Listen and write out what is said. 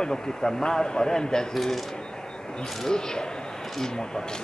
Tulajdonképpen már a rendező ízlése, így mondhatom.